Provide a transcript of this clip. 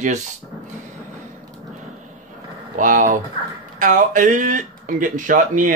Just... Wow. Ow, I'm getting shot in the